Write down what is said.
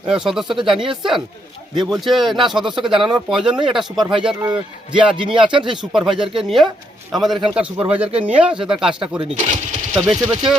সদস্যকে জানিয়ে এসছেন? দিয়ে বলছে না, সদস্যকে জানানোর প্রয়োজন নেই, এটা সুপারভাইজার যিনি আছেন সেই সুপারভাইজারকে নিয়ে, আমাদের এখানকার সুপারভাইজারকে নিয়ে সে তার কাজটা করে নিচ্ছে। তা বেছে বেছে।